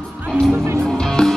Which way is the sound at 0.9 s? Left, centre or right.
Centre.